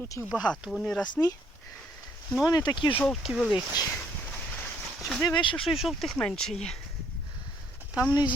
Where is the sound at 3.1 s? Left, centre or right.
Centre.